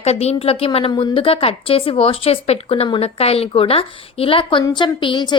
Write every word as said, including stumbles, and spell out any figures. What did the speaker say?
దీంట్లోకి మనం ముందుగా కట్ చేసి వాష్ చేసి పెట్టుకున్న మునక్కాయల్ని కూడా ఇలా కొంచెం పీల్.